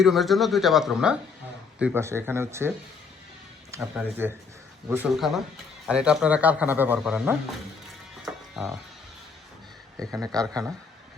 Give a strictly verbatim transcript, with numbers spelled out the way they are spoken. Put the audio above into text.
রুমের জন্য দুইটা বাথরুম না? দুই পাশে। এখানে হচ্ছে আপনার এই যে গোসলখানা, আর এটা আপনারা কারখানা ব্যবহার করেন না? আহ, এখানে কারখানা।